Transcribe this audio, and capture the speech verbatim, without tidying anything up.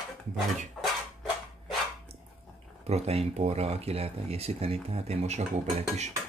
vagy proteinporral ki lehet egészíteni, tehát én most rakok bele kis.